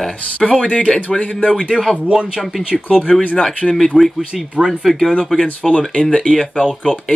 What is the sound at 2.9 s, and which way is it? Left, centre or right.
Speech, left.